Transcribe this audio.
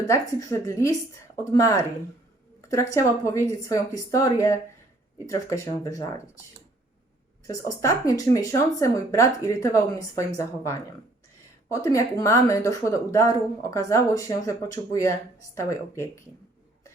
Redakcji przyszedł list od Marii, która chciała opowiedzieć swoją historię i troszkę się wyżalić. Przez ostatnie 3 miesiące mój brat irytował mnie swoim zachowaniem. Po tym, jak u mamy doszło do udaru, okazało się, że potrzebuje stałej opieki.